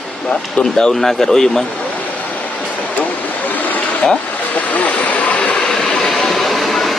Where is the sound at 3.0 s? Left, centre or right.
Left.